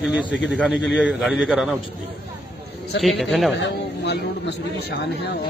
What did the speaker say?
के लिए सेकी दिखाने के लिए गाड़ी लेकर आना उचित नहीं है। ठीक है, धन्यवाद। वो माल रोड मसूरी की शान है।